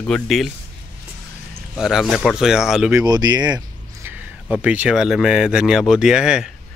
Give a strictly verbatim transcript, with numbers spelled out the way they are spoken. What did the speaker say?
Good deal. और हमने परसों यहाँ आलू भी बो दिए हैं और पीछे वाले में धनिया बो दिया है।